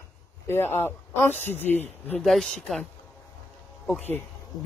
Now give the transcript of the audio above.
Et on s'est dit, le Daishikan. Ok.